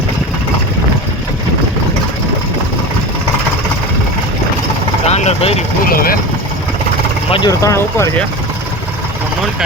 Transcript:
Standard ભરી ફૂલ. હવે મજૂર ત્રણ ઉપર છે. મોનકા.